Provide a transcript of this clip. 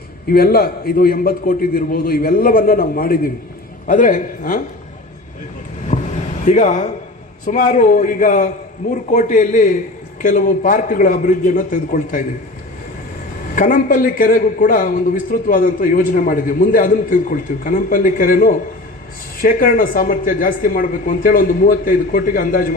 ಇವೆಲ್ಲ ಇದು 80 ಕೋಟಿದಿರ್ಬೋದು, ಇವೆಲ್ಲವನ್ನು ನಾವು ಮಾಡಿದ್ದೀವಿ. ಆದರೆ ಈಗ ಸುಮಾರು ಈಗ 3 ಕೋಟಿಯಲ್ಲಿ ಕೆಲವು ಪಾರ್ಕ್ಗಳ ಅಭಿವೃದ್ಧಿಯನ್ನು ತೆಗೆದುಕೊಳ್ತಾ ಇದ್ದೀವಿ. ಕನಂಪಲ್ಲಿ ಕೆರೆಗೂ ಕೂಡ ಒಂದು ವಿಸ್ತೃತವಾದಂಥ ಯೋಜನೆ ಮಾಡಿದ್ದೀವಿ. ಮುಂದೆ ಅದನ್ನು ತೆಗೆದುಕೊಳ್ತೀವಿ. ಕನಂಪಲ್ಲಿ ಕೆರೆನೂ ಶೇಖರಣಾ ಸಾಮರ್ಥ್ಯ ಜಾಸ್ತಿ ಮಾಡಬೇಕು ಅಂತೇಳಿ ಒಂದು 35 ಕೋಟಿಗೆ ಅಂದಾಜು.